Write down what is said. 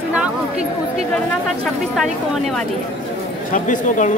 चुनाव उसकी गणना सर 26 तारीख को होने वाली है। 26 को गणना।